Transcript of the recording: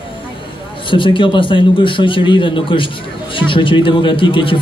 Sepse kjo pastaj nuk është shoqëri dhe nuk është shoqëri demokratike që.